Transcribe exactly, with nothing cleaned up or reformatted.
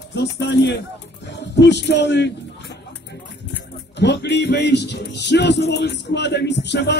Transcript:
Zostanie puszczony. Mogli wyjść trzyosobowym składem i z przewagą.